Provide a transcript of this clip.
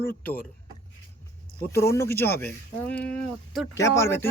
উত্তর, উত্তর অন্য কিছু হবে। উত্তরটা কে পারবে তুই?